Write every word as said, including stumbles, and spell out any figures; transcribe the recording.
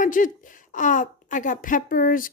Bunch of, uh, I got peppers,